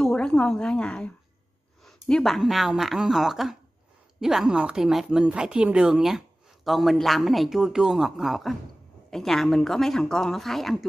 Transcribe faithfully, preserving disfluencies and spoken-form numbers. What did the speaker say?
Chua rất ngon cả nhà. Nếu bạn nào mà ăn ngọt á, nếu ăn ngọt thì mình phải thêm đường nha. Còn mình làm cái này chua chua ngọt ngọt á. Ở nhà mình có mấy thằng con nó phái ăn chua.